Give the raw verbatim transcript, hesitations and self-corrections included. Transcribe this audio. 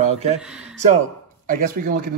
Okay. So I guess we can look at the